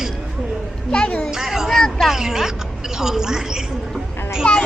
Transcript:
จะอยู่ข้างนอกเหรอ อะไร